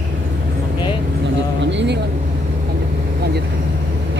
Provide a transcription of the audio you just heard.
Oke. Lanjut, ini lanjut.